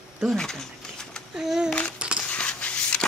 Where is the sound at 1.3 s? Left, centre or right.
Centre.